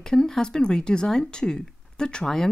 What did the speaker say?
Icon has been redesigned too. The triangle.